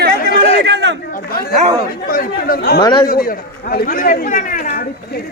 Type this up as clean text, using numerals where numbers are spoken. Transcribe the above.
మన.